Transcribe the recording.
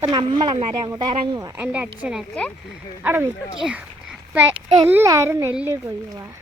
അപ്പം നമ്മളന്നേരം അങ്ങോട്ട് ഇറങ്ങുക. എന്റെ അച്ഛനൊക്കെ അവിടെ നിൽക്കുക. അപ്പം എല്ലാവരും നെല്ല് കൊയ്യുക.